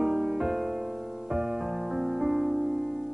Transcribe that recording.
(no speech)